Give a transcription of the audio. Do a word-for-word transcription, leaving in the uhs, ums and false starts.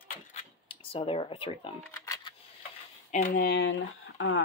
So there are three of them. And then, um,